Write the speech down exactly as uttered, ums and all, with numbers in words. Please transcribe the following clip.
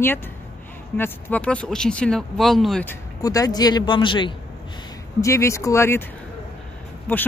Нет. Нас этот вопрос очень сильно волнует. Куда дели бомжей? Где весь колорит?